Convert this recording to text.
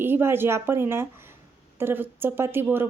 ही भाजी आपण आहे ना तर चपातीबरोबर.